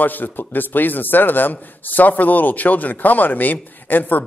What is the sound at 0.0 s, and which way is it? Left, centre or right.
A man's voice, left.